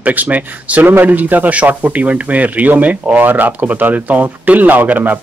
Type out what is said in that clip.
Olympics में silver medal जीता था shot put event में रियो में। और आपको बता देता हूँ टिल now अगर मैं